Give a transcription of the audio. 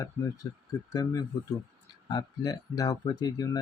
आत्मविश्वास कमी होतो. आपल्या धावपळीच्या जीवनात.